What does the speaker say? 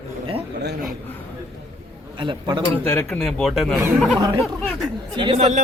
അല്ല, പടം തിരക്കുണ്ട്, ഞാൻ പോട്ടെ എന്നാണ്.